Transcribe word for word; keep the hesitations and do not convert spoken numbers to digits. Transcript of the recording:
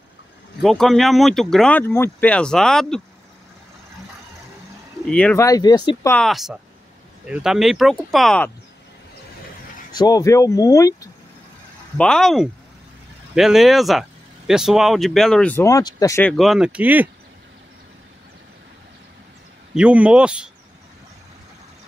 O caminhão é muito grande, muito pesado. E ele vai ver se passa. Ele tá meio preocupado. Choveu muito. Bom, beleza. Pessoal de Belo Horizonte que tá chegando aqui. E o moço.